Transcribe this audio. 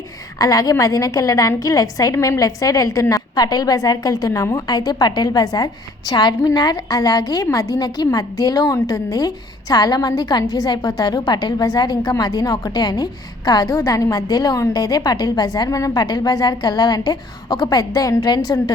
అలాగే మదీనాకి వెళ్ళడానికి left side, మేము లెఫ్ట్ సైడ్ వెళ్తున్నాం, పటేల్ బజార్కి వెళ్తున్నాము. అయితే పటేల్ బజార్ చార్మినార్ అలాగే మదీనాకి మధ్యలో ఉంటుంది. చాలామంది కన్ఫ్యూజ్ అయిపోతారు, పటేల్ బజార్ ఇంకా మదీనా ఒకటే అని. కాదు, దాని మధ్యలో ఉండేదే పటేల్ బజార్. మనం పటేల్ బజార్కి వెళ్ళాలంటే ఒక పెద్ద ఎంట్రన్స్ ఉంటుంది.